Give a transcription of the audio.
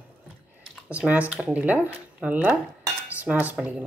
Smash கரண்டியில் நல்லா smash பண்ணிக்கணும்.